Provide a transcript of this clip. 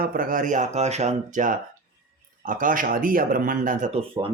प्रकारे आकाश आदी या ब्रह्मांडांचा तो स्वामी.